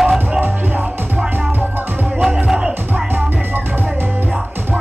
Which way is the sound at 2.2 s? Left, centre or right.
Centre.